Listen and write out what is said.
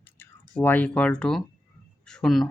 Y equal to 0।